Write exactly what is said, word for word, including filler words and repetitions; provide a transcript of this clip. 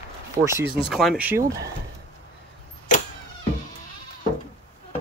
Four Seasons Climate Shield.